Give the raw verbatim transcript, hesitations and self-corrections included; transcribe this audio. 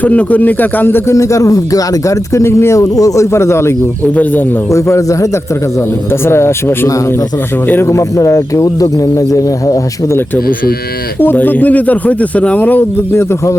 সৈন্য কন্যিকার কান্দে কন্যিকার গাড়িতে কন্যিক নিয়ে ও- ওই পারে যাওয়া লাগবে। ওই পারে যান না, ওই পারে যাওয়া ডাক্তার কাছে যাওয়া লাগবে। তাছাড়া আশেপাশে কোনো নেই। না, তাছাড়া আশেপাশে এরকম আপনারা কেউ উদ্যোগ নেন না যে হা- হাসপাতাল একটা বসে? উদ্যোগ নিলে তার হইতেছে না, আমরা উদ্যোগ নিয়ে তো হবে।